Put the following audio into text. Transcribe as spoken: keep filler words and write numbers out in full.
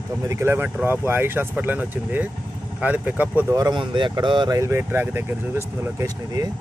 తొమ్మిది కిలోమీటర్ ఆపు ఆయుష్ హాస్పిటల్ అని వచ్చింది. అది పికప్ దూరం ఉంది, ఎక్కడో రైల్వే ట్రాక్ దగ్గర చూపిస్తుంది లొకేషన్ ఇది.